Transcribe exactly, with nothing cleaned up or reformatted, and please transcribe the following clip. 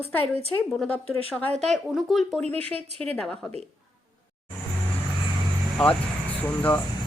অবস্থায় রয়েছে। বন দপ্তরের সহায়তায় অনুকূল পরিবেশে ছেড়ে দেওয়া হবে। আজ সন্ধ্যা।